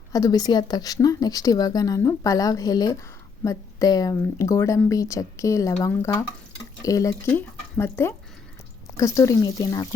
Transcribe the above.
ಅದು ಬಿಸಿ ಆದ ತಕ್ಷಣ ನೆಕ್ಸ್ಟ್ ಇವಾಗ ನಾನು ಪಲಾವ್ ಎಲೆ ಮತ್ತು ಗೋಡಂಬಿ, ಚಕ್ಕೆ, ಲವಂಗ, ಏಲಕ್ಕಿ ಮತ್ತು ಕಸ್ತೂರಿ ಮೇಥಿಯನ್ನು ಹಾಕೊಂಡು.